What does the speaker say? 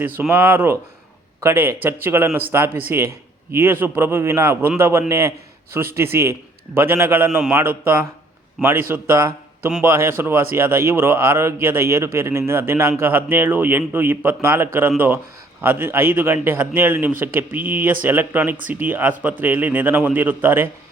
ಸುಮಾರು ಕಡೆ ಚರ್ಚ್ಗಳನ್ನು ಸ್ಥಾಪಿಸಿ, ಯೇಸು ಪ್ರಭುವಿನ ವೃಂದವನ್ನೇ ಸೃಷ್ಟಿಸಿ, ಭಜನೆಗಳನ್ನು ಮಾಡುತ್ತಾ ಮಾಡಿಸುತ್ತಾ ತುಂಬ ಹೆಸರುವಾಸಿಯಾದ ಇವರು ಆರೋಗ್ಯದ ಏರುಪೇರಿನಿಂದ ದಿನಾಂಕ 17/8/24ರಂದು 5:17ಕ್ಕೆ PES electronic city ಆಸ್ಪತ್ರೆಯಲ್ಲಿ ನಿಧನ ಹೊಂದಿರುತ್ತಾರೆ.